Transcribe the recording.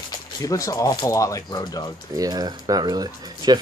He looks an awful lot like Road Dogg. Yeah, not really. Jeff.